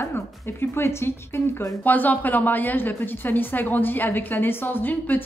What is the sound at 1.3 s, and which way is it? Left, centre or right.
Speech, left.